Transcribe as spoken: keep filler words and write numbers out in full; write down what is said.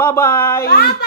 Bye-bye! Bye.